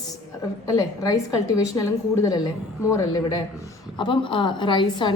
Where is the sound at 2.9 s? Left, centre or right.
Centre.